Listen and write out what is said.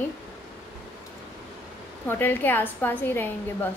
Hotel के आसपास ही रहेंगे बस।